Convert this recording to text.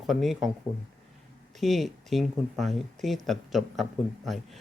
คนนี้ของคุณ ที่ทิ้งคุณไปที่ตัดจบกับคุณไป